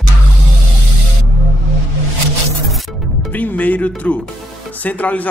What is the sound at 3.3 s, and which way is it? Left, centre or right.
Music, left.